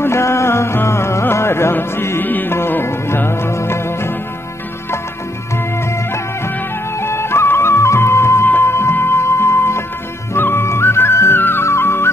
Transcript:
Arang chingola.